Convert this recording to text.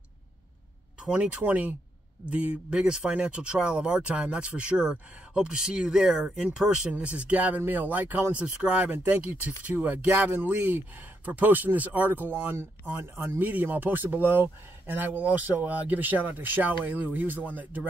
2020, the biggest financial trial of our time, that's for sure. Hope to see you there in person. This is Gavin Meehl. Like, comment, subscribe, and thank you to Gavin Lee for posting this article on Medium. I'll post it below, and I will also give a shout out to Xiaowei Liu. He was the one that directed.